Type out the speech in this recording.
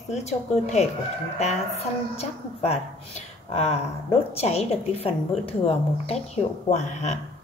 Giữ cho cơ thể của chúng ta săn chắc và đốt cháy được cái phần mỡ thừa một cách hiệu quả.